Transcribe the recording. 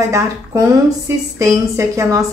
Vai dar consistência aqui à nossa